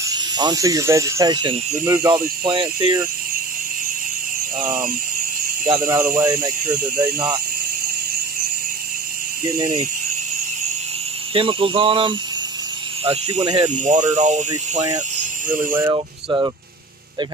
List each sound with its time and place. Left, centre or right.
0.0 s speech: centre
5.7 s speech: centre
11.3 s speech: right
13.7 s speech: right
15.7 s speech: centre